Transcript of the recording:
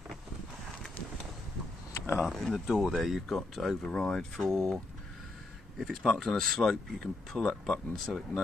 In the door there you've got to override for if it's parked on a slope, you can pull that button so it